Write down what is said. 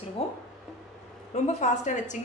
வச்சுருவோம். ரொம்ப ஃபாஸ்ட்டாக வச்சிங்கன்னா.